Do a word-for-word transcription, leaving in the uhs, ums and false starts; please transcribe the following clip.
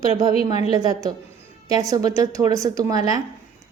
प्रभावी मानलं जातं. त्यासोबतच थोडंसं तुम्हाला.